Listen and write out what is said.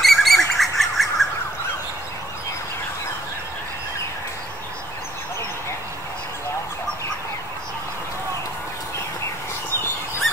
(no speech)